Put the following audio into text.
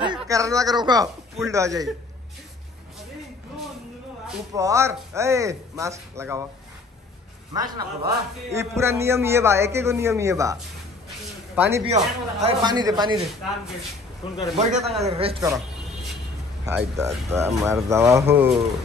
करनवा के रोको, पुल ढह जाई ऊपर। ए मास्क लगाओ। मास्क ना खोलो। ये पूरा नियम ये बा, एक एगो नियम ये बा। पानी पियो। अरे पानी दे, पानी दे। बैठे तंगा रेस्ट करो। हाय दादा मार दवा हो।